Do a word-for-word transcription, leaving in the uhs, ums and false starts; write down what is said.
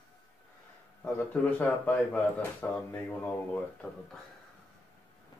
Aika tylsää päivää tässä on niin kuin ollut, että tota.